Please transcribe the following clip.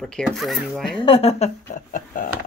Care for a new iron?